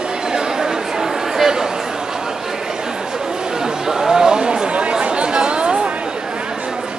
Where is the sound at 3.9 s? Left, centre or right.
Centre; by 4.9 s right.